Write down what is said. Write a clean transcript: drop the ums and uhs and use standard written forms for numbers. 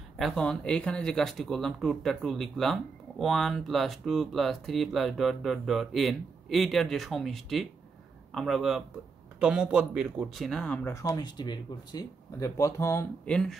এখন এইখানে যে কাজটি করলাম, টুটা টু লিখলাম, 1 plus 2 plus 3 plus dot dot dot n, এইটার যে সমষ্টি, আমরা তম পদ বের করছি না, আমরা সমষ্টি বের করছি, যে প্রথম এন।